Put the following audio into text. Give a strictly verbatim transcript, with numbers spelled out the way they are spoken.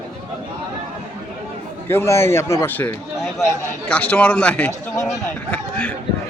কেউ নাই আপনার পাশে, কাস্টমারও নাই। কাস্টমারও নাই।